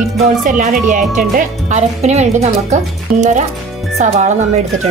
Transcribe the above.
Meet balls എല്ലാം ready ആയിട്ടുണ്ട്. അരപ്പിന് വേണ്ടി നമുക്ക് 1.5 സവാള നമ്മൾ എടുത്തിട്ടുണ്ട്.